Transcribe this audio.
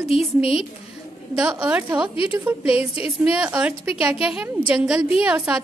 These made the earth a beautiful place. इसमें अर्थ पे क्या क्या है? जंगल भी है और साथ।